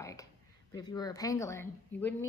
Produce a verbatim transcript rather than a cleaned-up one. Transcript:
But if you were a pangolin, you wouldn't